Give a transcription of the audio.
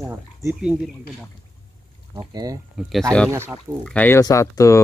Di pinggir aja dapat. Oke. Oke, siap. Kailnya satu. Kail satu.